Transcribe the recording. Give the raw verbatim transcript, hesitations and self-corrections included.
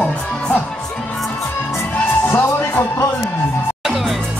Sabor y control.